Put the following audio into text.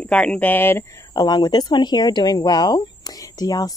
Garden bed, along with this one here, doing well. Do y'all